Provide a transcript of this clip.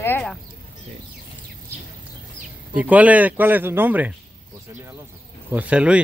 Era. Sí. ¿Y cuál es su nombre? José Luis Alonso. José Luis.